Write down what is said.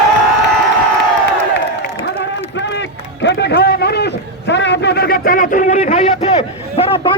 সাধারণ শ্রমিক, খেটে খাওয়া মানুষ, যারা আপনাদেরকে চানাচুর মুড়ি খাইয়েছে, যারা।